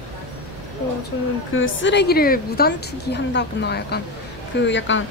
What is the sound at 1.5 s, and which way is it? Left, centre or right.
A woman's voice, centre.